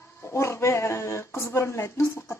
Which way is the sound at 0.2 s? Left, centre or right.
Left.